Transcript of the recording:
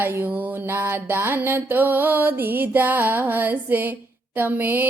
ગાયુના દાન તો દીધા હશે તમે.